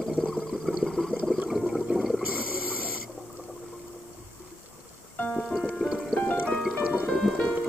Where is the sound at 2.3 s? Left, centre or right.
Right.